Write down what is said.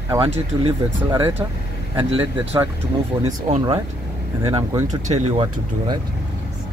I want you to leave the accelerator and let the truck to move on its own, right? And then I'm going to tell you what to do, right?